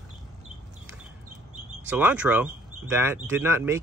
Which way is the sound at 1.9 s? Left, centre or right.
Centre.